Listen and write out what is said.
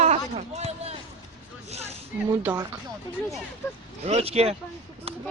Мудак. Ручки.